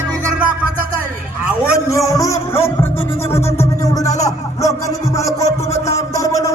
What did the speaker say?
बिगर बापाचाच आहे. अहो, निवडून लोकप्रतिनिधी म्हणून तुम्ही निवडून आला, लोकांनी तुम्हाला कोर्टमधला आमदार बनवलं.